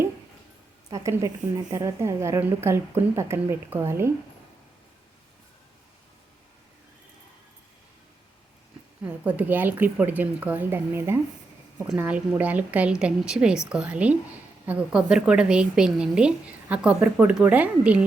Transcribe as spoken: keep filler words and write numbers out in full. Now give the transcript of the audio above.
పక్కన పెట్టుకున్న తర్వాత రెండు కలుపుకుని పక్కన పెట్టుకోవాలి. కొద్దిగా యాలకుల పొడి జిమ్ముకోవాలి. దాని మీద ఒక నాలుగు మూడు యాలక్కాయలు దంచి వేసుకోవాలి. కొబ్బరి కూడా వేగిపోయిందండి. ఆ కొబ్బరి పొడి కూడా దీనిలో.